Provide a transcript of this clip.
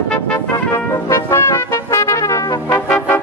(no speech)